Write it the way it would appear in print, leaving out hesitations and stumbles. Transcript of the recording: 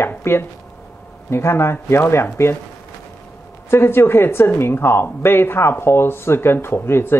两边，你看呢，摇两边，这个就可以证明哈，贝塔波是跟妥瑞症。